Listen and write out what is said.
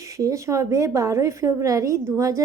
শেষ হবে 12ই ফেব্রুয়ারি।